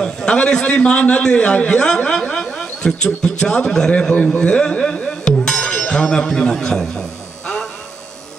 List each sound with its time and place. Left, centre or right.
0.0 s a man's voice: centre
2.2 s a sound: left
2.5 s speech: centre
4.1 s music: left
5.9 s speech: centre
6.3 s a sound: centre